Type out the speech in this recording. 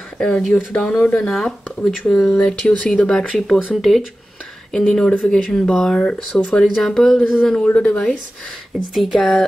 You have to download an app which will let you see the battery percentage in the notification bar. So for example, this is an older device. It's the